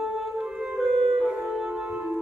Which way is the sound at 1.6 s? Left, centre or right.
Centre.